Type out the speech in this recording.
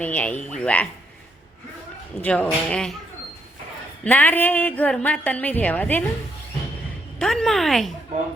આવી ગયું આ. જો એ ના રે, એ ઘરમાં તન્મય રહેવા દે ને તન્મય.